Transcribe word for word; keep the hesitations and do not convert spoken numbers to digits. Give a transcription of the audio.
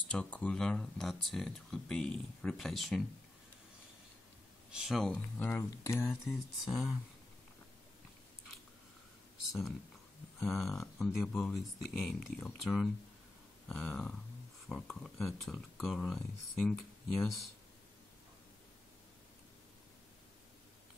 Stock cooler that it will be replaced soon. So there we got it. Uh, so uh, on the above is the A M D Opteron, uh, four core, uh, twelve core I think, yes.